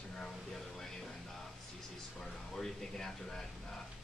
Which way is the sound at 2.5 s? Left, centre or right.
Centre.